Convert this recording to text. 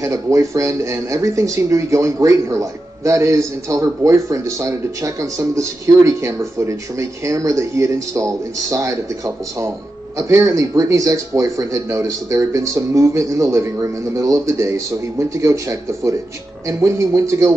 Had a boyfriend, and everything seemed to be going great in her life. That is, until her boyfriend decided to check on some of the security camera footage from a camera that he had installed inside of the couple's home. Apparently, Brittany's ex-boyfriend had noticed that there had been some movement in the living room in the middle of the day, so he went to go check the footage. And when he went to go